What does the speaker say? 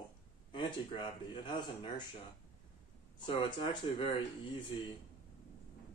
Anti-gravity. It has inertia. So it's actually very easy.